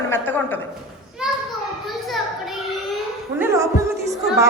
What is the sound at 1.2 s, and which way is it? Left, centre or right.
Children playing, centre.